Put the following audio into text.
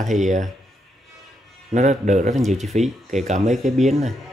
Thì nó rất đỡ rất là nhiều chi phí, kể cả mấy cái biến này.